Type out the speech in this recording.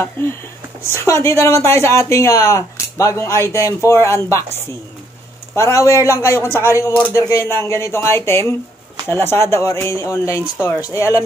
So, dito naman tayo sa ating bagong item for unboxing. Para aware lang kayo kung sakaling umorder kayo ng ganitong item sa Lazada or any online stores, eh alam